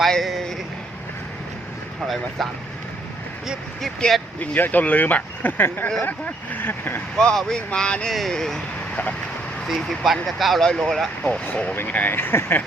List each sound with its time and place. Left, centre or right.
0.0 s speech: centre
4.0 s speech: centre
4.4 s speech: left
7.5 s speech: centre
8.1 s speech: centre
9.7 s speech: centre
11.2 s speech: left
12.1 s speech: left